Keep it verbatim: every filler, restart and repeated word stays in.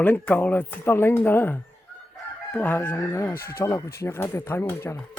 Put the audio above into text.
Lên cầu là chỉ tao lên đó, tôi hà rong đó,是找那个去还得太木家了。